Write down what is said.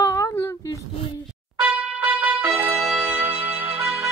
Look at this.